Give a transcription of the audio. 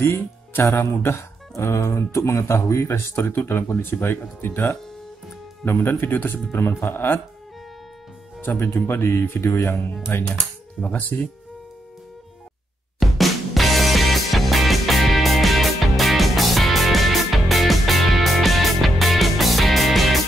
Cara mudah untuk mengetahui resistor itu dalam kondisi baik atau tidak. Mudah-mudahan video tersebut bermanfaat. Sampai jumpa di video yang lainnya. Terima kasih.